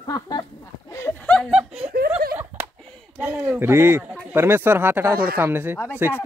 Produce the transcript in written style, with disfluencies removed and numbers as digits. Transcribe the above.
रे परमेश्वर हाथ हटाओ थोड़ा सामने से। 6।